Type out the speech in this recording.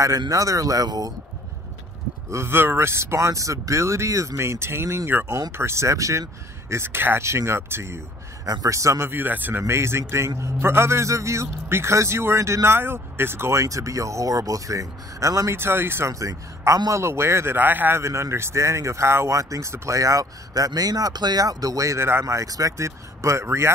At another level, the responsibility of maintaining your own perception is catching up to you. And for some of you, that's an amazing thing. For others of you, because you were in denial, it's going to be a horrible thing. And let me tell you something. I'm well aware that I have an understanding of how I want things to play out that may not play out the way that I might expect it, but reality.